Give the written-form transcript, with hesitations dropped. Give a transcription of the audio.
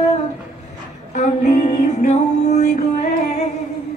I'll leave no regret.